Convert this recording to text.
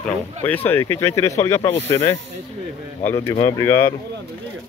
Então, foi isso aí. Quem tiver interesse, é só ligar pra você, né? É isso mesmo, é. Valeu, Divan, obrigado. Holanda, liga.